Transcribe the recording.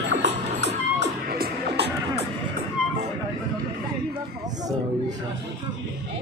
Sorry.